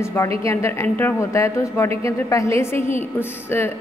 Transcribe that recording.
इस बॉडी के अंदर एंटर होता है तो उस बॉडी के अंदर पहले से ही उस।